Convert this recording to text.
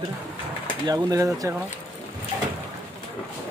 এই আগুন দেখা যাচ্ছে এখনো।